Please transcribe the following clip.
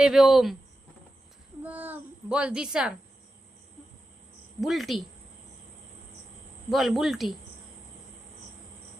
Bomb. বল Dishan. Bulti বল, Bulti.